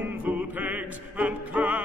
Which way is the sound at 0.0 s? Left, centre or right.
Centre.